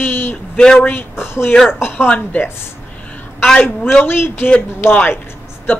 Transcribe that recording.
Be very clear on this. I really did like the